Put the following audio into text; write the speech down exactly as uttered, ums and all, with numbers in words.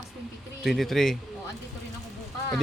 twenty-three. twenty-three. O, andito rin ako bukas.